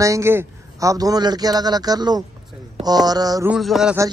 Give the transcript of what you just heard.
बनाएंगे, आप दोनों लड़के अलग अलग कर लो और रूल्स वगैरह सारी।